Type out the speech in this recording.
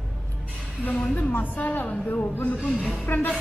இவங்க வந்து மசாலா வந்து ஒவ்வொன்றுக்கும் டிஃப்ரெண்ட்டாக.